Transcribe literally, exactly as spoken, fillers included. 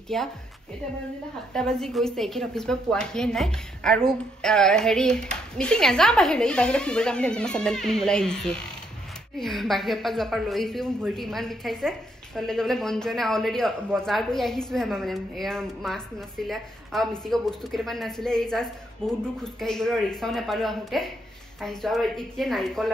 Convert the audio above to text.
এতিয়া কেইটা বাজিলে? সাতটা বাজি গৈছে। এইখিনি অফিচৰ পৰা পোৱাহিয়ে নাই। আৰু হেৰি, মিচিং নাযাওঁ বাহিৰলৈ, এই বাহিৰলৈ ফুৰিবলৈ যাম বুলি ভাবিছোঁ। মই চেণ্ডেল পিন্ধিবলৈ আহিছোঁ, বাহিৰৰ পৰা যোৱাৰ পৰা লৈ আহিছোঁ। মোৰ ভৰিটো ইমান বিষাইছে, তললৈ যাবলৈ মন যোৱা নাই। অলৰেডি বজাৰ কৰি আহিছোঁহে মই, মানে এয়া মাছ নাছিলে আৰু মিচিকৰ বস্তু কেইটামান নাছিলে। এই জাষ্ট বহুত দূৰ খোজকাঢ়ি গ'লো, ৰিক্সাও নাপালোঁ, আহোঁতে আহিছোঁ। আৰু এতিয়া নাৰিকল।